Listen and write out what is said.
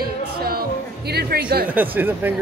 So he did pretty good. See the finger?